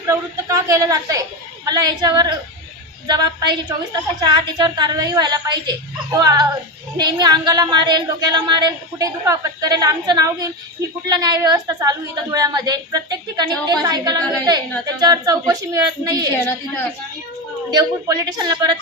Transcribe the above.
प्रवृत्त का केलं जातंय? मला याच्यावर जबाब पाहिजे. 24 तासाच्या आत याच्यावर कारवाई व्हायला पाहिजे. तो नेहमी अंगाला मारेल, डोक्याला मारेल, कुठे दुखापत करेल, आमचं नाव घेईल. ही कुठला न्यायव्यवस्था चालू आहे इथं धुळ्यामध्ये? प्रत्येक ठिकाणी तेच ऐकायला मिळतंय, त्याच्यावर चौकशी मिळत नाहीये. देवपूर पोलीस स्टेशनला परत.